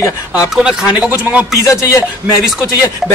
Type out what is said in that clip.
आपको मैं खाने को कुछ मंगाऊं, पिज्जा चाहिए, मैविस को चाहिए।